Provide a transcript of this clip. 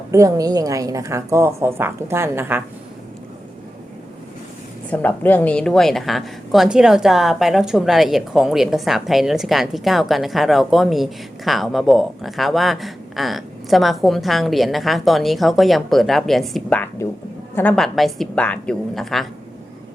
เรื่องนี้ยังไงนะคะ ก็ขอฝากทุกท่านนะคะ สำหรับเรื่องนี้ด้วยนะคะ ก่อนที่เราจะไปรับชมรายละเอียดของเหรียญกษาปณ์ไทยในรัชกาลที่ 9 กันนะคะ เราก็มีข่าวมาบอกนะคะว่า สมาคมทางเหรียญนะคะ ตอนนี้เขาก็ยังเปิดรับเหรียญ10 บาทอยู่ ธนบัตรใบ10 บาทอยู่นะคะ